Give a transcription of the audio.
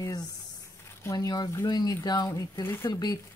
Is when you're gluing it down, it a little bit.